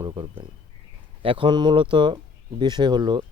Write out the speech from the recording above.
করবেন। এখন মূলত বিষয় হলো।